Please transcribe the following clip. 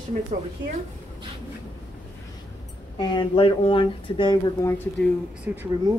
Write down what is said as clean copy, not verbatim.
Instruments over here. And later on today, we're going to do suture removal.